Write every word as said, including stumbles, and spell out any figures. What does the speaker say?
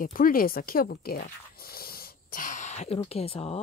분리해서 키워볼게요. 자, 이렇게 해서.